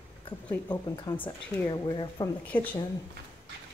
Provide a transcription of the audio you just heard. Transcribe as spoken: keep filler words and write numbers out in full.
Complete open concept here where from the kitchen,